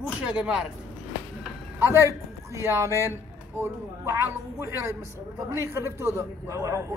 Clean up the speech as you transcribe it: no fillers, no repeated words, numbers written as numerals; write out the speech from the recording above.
Kuu sheegay, maaragtay, aday ku khiyaameen oo waxaa lagugu xiray tabliiqa naftooda.